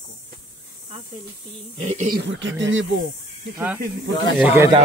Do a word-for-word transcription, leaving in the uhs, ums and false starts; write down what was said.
Ah, Felipe. Ey, ey, ¿por qué tenés vos? ¿Ah? Es que está